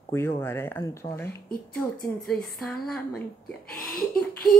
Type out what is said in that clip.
几号来咧？按怎咧？伊做真济沙拉物件，伊去。